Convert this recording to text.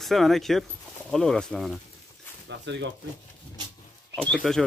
Mana kelib olaverasizlar mana. Maqsadga olib qo'ying. Olib kirib.